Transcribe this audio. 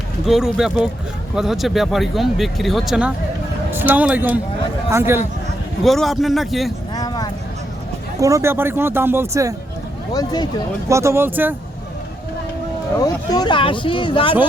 গরু ব্যাপক, কথা হচ্ছে ব্যাপারী কম, বিক্রি হচ্ছে না। আসসালামু আলাইকুম আঙ্কেল, গরু আপনার নাকি? কোনো ব্যাপারী কোনো দাম বলছে? বলছেই তো। কত বলছে? 70, 80।